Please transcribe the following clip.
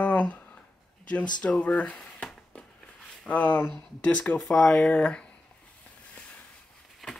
Jim Stover, Disco Fire.